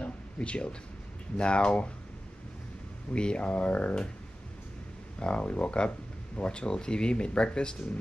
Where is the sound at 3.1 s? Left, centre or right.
Left.